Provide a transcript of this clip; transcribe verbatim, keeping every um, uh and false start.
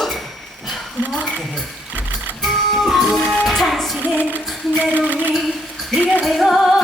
고마워. 당신은 내 도움이 필요해요.